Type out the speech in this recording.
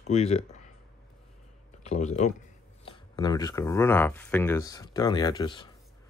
Squeeze it to close it up. And then we're just going to run our fingers down the edges.